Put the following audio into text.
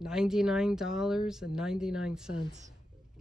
$99.99.